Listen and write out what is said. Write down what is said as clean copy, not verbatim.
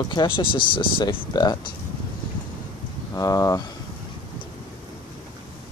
Cassius is a safe bet.